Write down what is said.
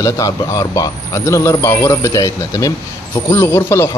3 4. عندنا الأربع غرف بتاعتنا، تمام. في كل غرفة لو.